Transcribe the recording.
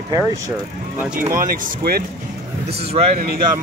Perry shirt. The demonic squid. This is right, and he got.